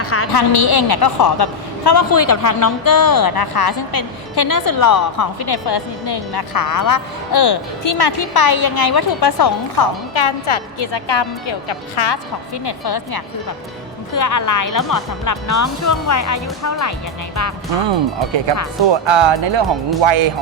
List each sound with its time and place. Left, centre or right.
0.0 s a sound: left
0.3 s a woman's voice: left
10.2 s a woman's voice: left
18.9 s speech: right